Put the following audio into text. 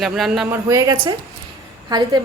রান্না আমার হয়ে গেছে। হাঁড়িতে।